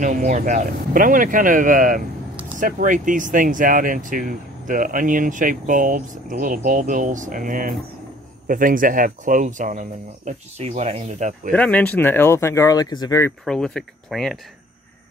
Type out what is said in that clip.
Know more about it. But I'm going to kind of separate these things out into the onion-shaped bulbs, the little bulbils, and then the things that have cloves on them, and let you see what I ended up with. Did I mention that elephant garlic is a very prolific plant?